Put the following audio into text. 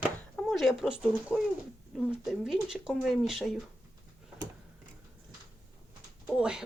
А може, я просто рукою тим вінчиком вимішаю. Ой.